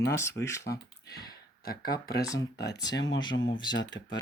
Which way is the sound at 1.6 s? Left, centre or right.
Left.